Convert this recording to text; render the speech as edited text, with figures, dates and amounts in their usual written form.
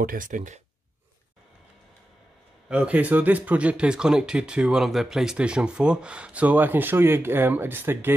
Testing. Okay, so this projector is connected to one of the PlayStation 4, so I can show you just a game.